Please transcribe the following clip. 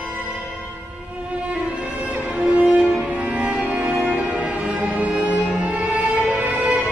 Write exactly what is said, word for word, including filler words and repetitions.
(no speech)